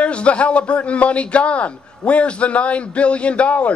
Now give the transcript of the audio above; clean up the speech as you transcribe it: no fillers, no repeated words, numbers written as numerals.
Where's the Halliburton money gone? Where's the $9 billion?